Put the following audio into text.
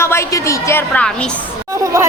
Mabait yung teacher, promise.